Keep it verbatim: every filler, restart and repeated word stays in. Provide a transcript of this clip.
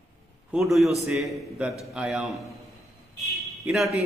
Who do you say that I am? ఈనాటి.